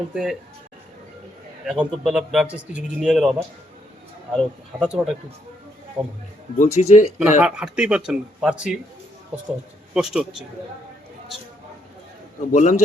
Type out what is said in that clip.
বলতে এখন তো বেলা ব্রাঞ্চেস কিছু কিছু নিয়ে গেল আবার, আর হাঁটা চলাটা একটু কম হয়। বলছি যে মানে হাঁটতেই পারছেন না? পারছি, কষ্ট হচ্ছে। কষ্ট হচ্ছে। বললাম যে।